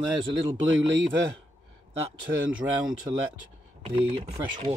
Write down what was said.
There's a little blue lever that turns round to let the fresh water.